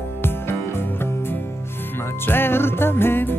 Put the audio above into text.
Ma certamente.